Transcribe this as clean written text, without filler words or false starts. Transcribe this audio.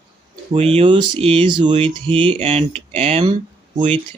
We use is with he and am with